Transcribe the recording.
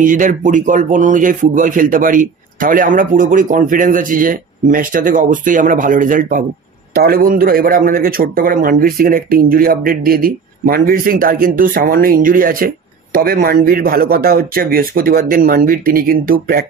নিজেদের পরিকল্পনা অনুযায়ী ফুটবল খেলতে পারি, তাহলে আমরা পুরোপুরি কনফিডেন্স আছি যে ম্যাচটা থেকে অবশ্যই আমরা ভালো রেজাল্ট পাবো। তাহলে বন্ধুরা, এবারে আপনাদেরকে ছোট্ট করে মানবীর সিংয়ের একটি ইঞ্জুরি আপডেট দিয়ে দিই। মানবীর সিং তার কিন্তু সামান্য ইঞ্জুরি আছে, তবে মানবীর ভালো কথা হচ্ছে বৃহস্পতিবার দিন মানবীর তিনি কিন্তু